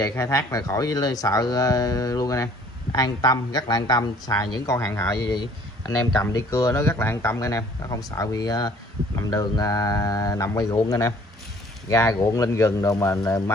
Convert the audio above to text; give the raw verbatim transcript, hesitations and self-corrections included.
Khai thác là khỏi sợ luôn anh em, an tâm, rất là an tâm. Xài những con hàng hợi như vậy anh em cầm đi cưa nó rất là an tâm anh em, nó không sợ bị uh, nằm đường uh, nằm quay ruộng anh em, ra ruộng lên rừng rồi mà.